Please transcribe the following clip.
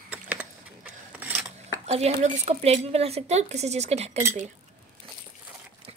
और ये हम लोग इसको प्लेट भी बना सकते हैं और किसी चीज़ के ढक्कन भी।